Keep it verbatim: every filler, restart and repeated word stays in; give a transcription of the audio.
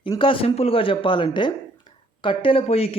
ఇంకా సింపుల్గా చెప్పాలంటే కట్టెల పొయ్యికి.